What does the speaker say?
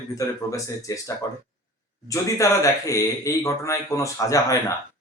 ভিতরে প্রবেশের চেষ্টা করে। যদি তারা দেখে এই ঘটনায় কোনো সাজা হয় না,